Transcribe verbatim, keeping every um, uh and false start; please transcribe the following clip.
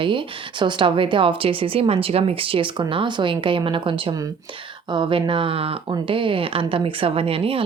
So stove అయితే of చేసేసి మంచిగా మిక్స్ చేసుకున్నా. సో ఇంకా ఏమన్నా కొంచెం వెన్న ఉంటే అంతా మిక్స్ అవ్వని అని.